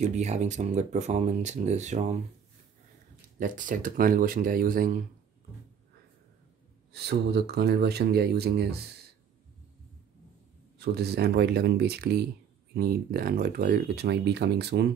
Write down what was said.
You'll be having some good performance in this ROM. Let's check the kernel version they are using. So the kernel version they are using is, so this is Android 11 basically. We need the Android 12, which might be coming soon.